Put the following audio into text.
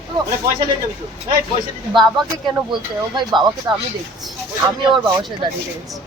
বাবাকে কেন বলতে ও ভাই, বাবাকে তো আমি দেখছি, আমি আমার বাবার সাথে দাঁড়িয়ে রয়েছি।